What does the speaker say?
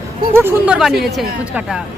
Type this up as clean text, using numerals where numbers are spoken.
খুব সুন্দর বানিয়েছে ফুচকাটা।